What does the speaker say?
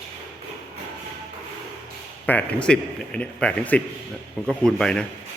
8ถึง10เนี่ยอันนี้8ถึง10นะผมก็คูณไปนะ